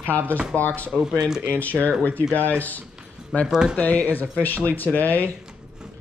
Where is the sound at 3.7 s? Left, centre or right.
Left.